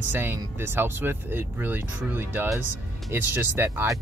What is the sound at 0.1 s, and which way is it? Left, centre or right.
Speech, right.